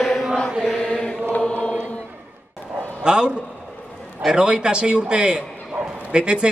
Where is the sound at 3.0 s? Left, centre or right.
Right.